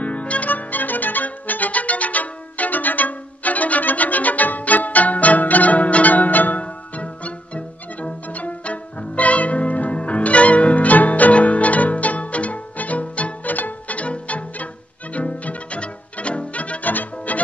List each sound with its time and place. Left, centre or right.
0.0 s music: left
6.6 s music: left
16.9 s music: left